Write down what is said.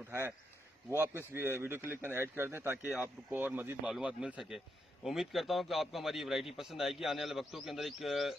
उठाया है वो आपको इस वीडियो क्लिप में ऐड कर दें ताकि आपको और मजीद मालूमात मिल सके। उम्मीद करता हूँ कि आपको हमारी वैरायटी पसंद आएगी। आने वाले वक्तों के अंदर एक।